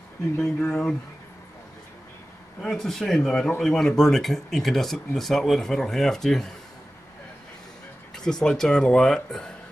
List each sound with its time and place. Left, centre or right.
0.6 s speech: centre
2.6 s speech: centre
8.2 s speech: centre